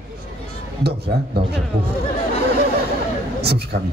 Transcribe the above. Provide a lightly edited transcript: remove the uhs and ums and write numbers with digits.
Dobrze, dobrze. Uff. Z uszkami.